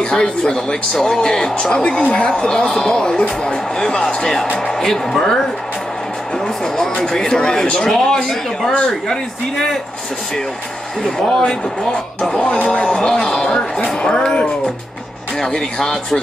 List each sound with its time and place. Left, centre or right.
0.0 s speech: centre
11.0 s speech: centre
15.3 s speech: centre